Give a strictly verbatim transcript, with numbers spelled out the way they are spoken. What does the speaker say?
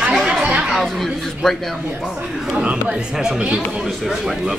Causing you to just break down more bones. Um, it has something to do with the omega six, like love.